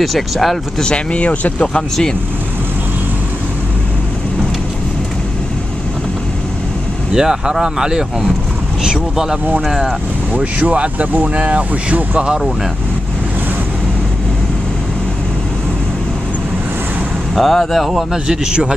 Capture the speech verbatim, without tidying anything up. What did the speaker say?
ستة ألف وتسعمية وستة وخمسين. يا حرام عليهم، شو ظلمونا وشو عذبونا وشو قهرونا. هذا هو مسجد الشهداء.